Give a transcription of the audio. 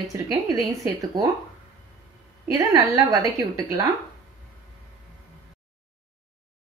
வச்சுருக்கேன், இதையும் சேர்த்துக்குவோம். இதை நல்லா வதக்கி விட்டுக்கலாம்.